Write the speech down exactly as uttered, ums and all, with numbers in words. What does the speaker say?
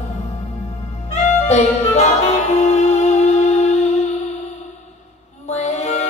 Tình vắng.